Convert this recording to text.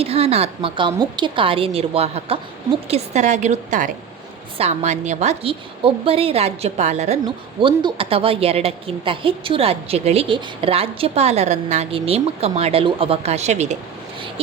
ಸಂವಿಧಾನಾತ್ಮಕ ಮುಖ್ಯ ಕಾರ್ಯನಿರ್ವಾಹಕ ಮುಖ್ಯಸ್ಥರಾಗಿರುತ್ತಾರೆ. ಸಾಮಾನ್ಯವಾಗಿ ಒಬ್ಬರೇ ರಾಜ್ಯಪಾಲರನ್ನು ಒಂದು ಅಥವಾ ಎರಡಕ್ಕಿಂತ ಹೆಚ್ಚು ರಾಜ್ಯಗಳಿಗೆ ರಾಜ್ಯಪಾಲರನ್ನಾಗಿ ನೇಮಕ ಮಾಡಲು ಅವಕಾಶವಿದೆ.